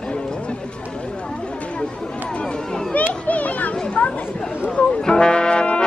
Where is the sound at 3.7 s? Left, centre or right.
Left.